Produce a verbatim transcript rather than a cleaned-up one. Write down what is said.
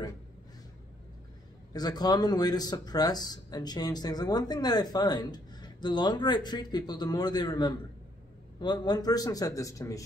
Is a common way to suppress and change things. And one thing that I find, the longer I treat people, the more they remember. One, one person said this to me.